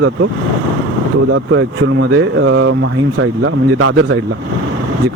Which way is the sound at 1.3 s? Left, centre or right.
Right.